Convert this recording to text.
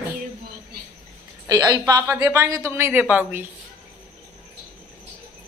अरे पापा दे पाएंगे, तुम नहीं दे पाओगी।